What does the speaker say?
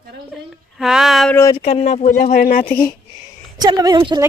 हाँ, अब रोज करना पूजा भोलेनाथ की। चलो भाई हम चले।